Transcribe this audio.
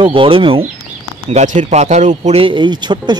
গরমেও গাছের পাতার উপরে এই ছোট্ট।